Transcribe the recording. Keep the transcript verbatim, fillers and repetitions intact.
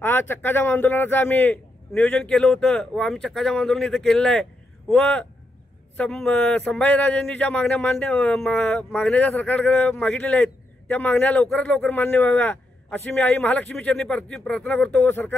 आज चक्काजाम आंदोलनाचं आम्ही नियोजन केलं होतं व आम्ही चक्काजाम आंदोलन इथं केलेलं आहे व सं संभाजीराजांनी ज्या मागण्या मान्य मा- मागण्या ज्या सरकारकडे मागितलेल्या आहेत त्या मागण्या लवकरात लवकर मान्य व्हाव्या अशी मी आई महालक्ष्मी चरणी प्रार्थना करतो व सरकार.